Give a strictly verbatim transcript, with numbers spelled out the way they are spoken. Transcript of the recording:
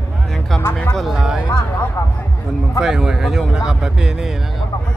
ยังคำแม่คนหลาย บนบังไฟห้วยขะยุงนะครับประเพณีนะครับ